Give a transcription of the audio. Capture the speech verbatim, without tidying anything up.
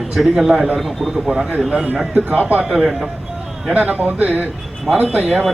செடிகள்லாம் எல்லாருக்கும் கொடுக்க போறாங்க. எல்லாரும் நட்டு காப்பாற்ற வேண்டும். ஏன்னா நம்ம வந்து மரத்தை ஏன்.